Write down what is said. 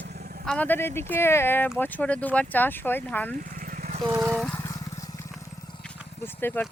আমাদের এদিকে বছরে দুবার চাষ হয় ধান, তো বুঝতেই পারছি।